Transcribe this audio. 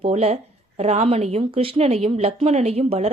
போல ராமனையும் கிருஷ்ணனையும் லக்ஷ்மணனையும்.